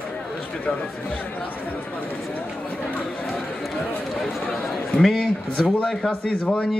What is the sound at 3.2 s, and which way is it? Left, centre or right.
Run, centre.